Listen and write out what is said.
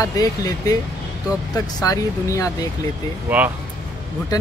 देख लेते तो अब तक सारी दुनिया देख लेते। वाह। घुटन।